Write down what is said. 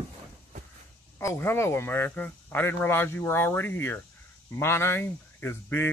Oh, hello, America. I didn't realize you were already here. My name is Big.